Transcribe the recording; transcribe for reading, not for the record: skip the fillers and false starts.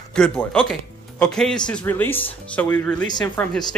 Good boy. Okay. Okay is his release. So we release him from his